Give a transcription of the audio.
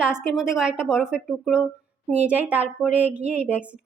ফ্লাস্কের মধ্যে কয়েকটা বরফের টুকরো নিয়ে যাই, তারপরে গিয়ে এই ব্যাকসিট।